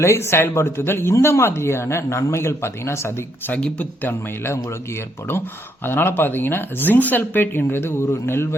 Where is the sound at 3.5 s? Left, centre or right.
Centre.